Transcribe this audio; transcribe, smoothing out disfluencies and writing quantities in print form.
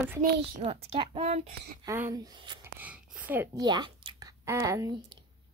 Company if you want to get one. So yeah.